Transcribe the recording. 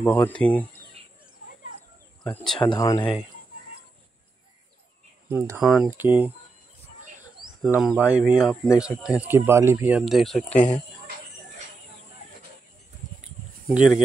बहुत ही अच्छा धान है। धान की लंबाई भी आप देख सकते हैं, इसकी बाली भी आप देख सकते हैं। गिर गया।